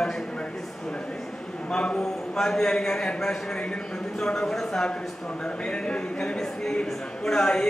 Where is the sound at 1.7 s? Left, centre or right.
Centre.